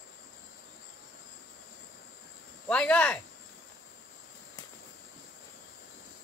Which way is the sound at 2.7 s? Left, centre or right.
Centre.